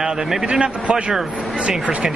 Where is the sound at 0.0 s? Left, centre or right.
Centre.